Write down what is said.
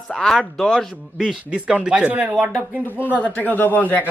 8, 10, 20 discount দিচ্ছেন। ভাই শোনেন, ওয়ার্ডরোব কিন্তু 15,000 টাকাও দেওয়া যায়।